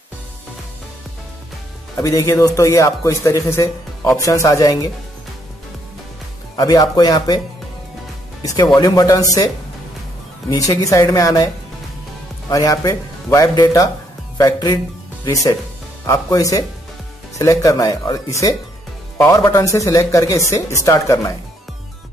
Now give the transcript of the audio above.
अभी देखिए दोस्तों, ये आपको इस तरीके से ऑप्शंस आ जाएंगे। अभी आपको यहाँ पे इसके वॉल्यूम बटन से नीचे की साइड में आना है और यहाँ पे wipe data factory reset आपको इसे सिलेक्ट करना है और इसे पावर बटन से सिलेक्ट करके इसे स्टार्ट करना है।